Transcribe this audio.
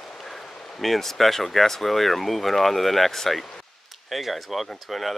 Me and special guest Willie are moving on to the next site. Hey guys, welcome to another